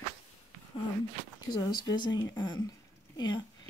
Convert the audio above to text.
Because I was busy and yeah.